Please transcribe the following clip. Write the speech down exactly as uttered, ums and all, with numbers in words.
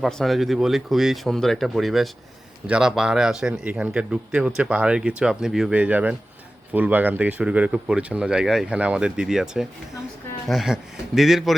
Personally যদি বলি, খুবই সুন্দর একটা পরিবেশ। যারা পাহাড়ে আসেন, এখানকার ঢুকতে হচ্ছে পাহাড়ের কিছু আপনি ভিউ পেয়ে যাবেন। ফুল বাগান থেকে শুরু করে খুব পরিচ্ছন্ন জায়গা। এখানে আমাদের দিদি আছে। নমস্কার। দিদির।